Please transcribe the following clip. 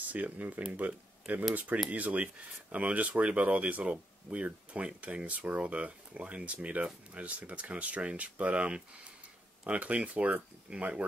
See it moving, but it moves pretty easily. I'm just worried about all these little weird point things where all the lines meet up. I just think that's kind of strange. But on a clean floor, it might work.